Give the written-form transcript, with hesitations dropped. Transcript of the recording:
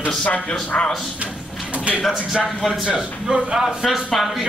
The suckers, us. Okay, that's exactly what it says. Not us. The first party.